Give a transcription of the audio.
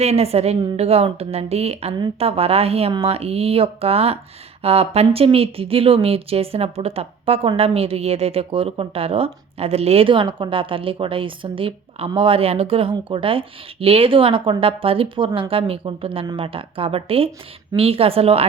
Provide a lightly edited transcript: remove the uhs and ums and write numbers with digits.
ఏదైనా సరే నిండుగా ఉంటుందండి. అంత వరాహి అమ్మ ఈ యొక్క పంచమి తిథిలో మీరు చేసినప్పుడు తప్పకుండా మీరు ఏదైతే కోరుకుంటారో అది లేదు అనకుండా తల్లి కూడా ఇస్తుంది. అమ్మవారి అనుగ్రహం కూడా లేదు అనకుండా పరిపూర్ణంగా మీకు ఉంటుందన్నమాట. కాబట్టి మీకు అసలు.